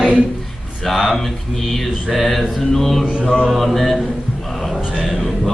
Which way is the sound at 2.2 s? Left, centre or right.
Centre.